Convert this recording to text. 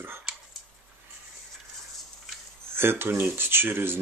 Эту нить через